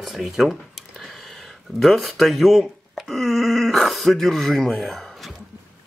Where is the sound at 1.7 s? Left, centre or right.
Centre.